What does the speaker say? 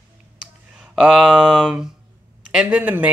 And then the